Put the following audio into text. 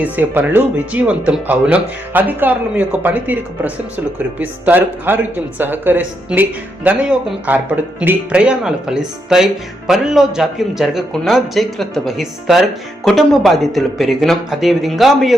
చేసే పనులు విజయవంతం అవును. అధికారుల యొక్క పనితీరుకు ప్రశంసలు కురిపిస్తారు. ఆరోగ్యం సహకరిస్తుంది. ధనయోగం ఏర్పడుతుంది. ప్రయాణాలు ఫలిస్తాయి. పనుల్లో జాప్యం జరగకుండా జాగ్రత్త వహిస్తారు. కుటుంబ బాధ్యతలు పెరిగిన అదేవిధంగా మీ